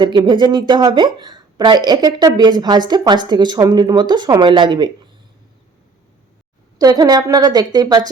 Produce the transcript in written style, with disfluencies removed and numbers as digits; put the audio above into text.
ভেজে নিতে হবে। প্রায় এক একটা বেজ ভাজতে 5 থেকে 6 মিনিট মতো সময় লাগবে। তো এখানে আপনারা দেখতেই পাচ্ছেন।